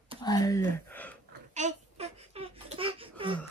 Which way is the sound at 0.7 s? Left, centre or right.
Centre.